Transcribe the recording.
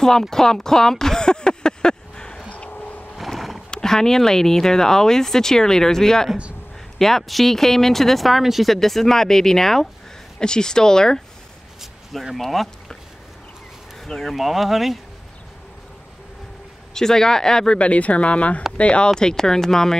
Clump, clump, clump. Honey and Lady, they're always the cheerleaders. We got, yep, she came into this farm and she said, this is my baby now. And she stole her. Is that your mama? Is that your mama, honey? She's like, everybody's her mama. They all take turns mama.